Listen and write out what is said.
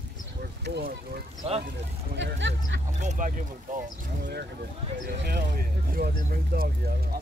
Where it's cool, huh, George? Huh? Air conditioning. Air conditioning. I'm going back in with a dog. I'm going air conditioning. Yeah. Hell yeah. You out there and bring the doggy out, huh?